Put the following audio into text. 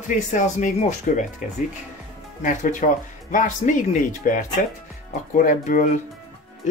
Része az még most következik, mert hogyha vársz még 4 percet, akkor ebből